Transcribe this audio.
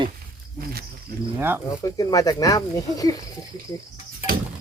กินแล้ว เราเพิ่งขึ้นมาจากน้ำนี่